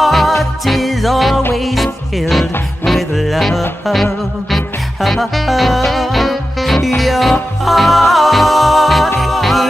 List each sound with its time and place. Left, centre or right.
0.0 s music: centre